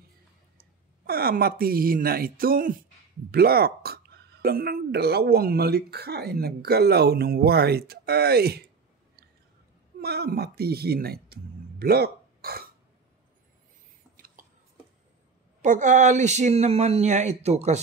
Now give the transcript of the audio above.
Mamatihin na itong black. Lang ng dalawang malikhain na galaw ng white ay mamatihin na itong black. Pag-aalisin naman niya ito kasi.